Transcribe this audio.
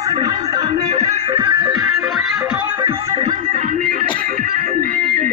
घंटा।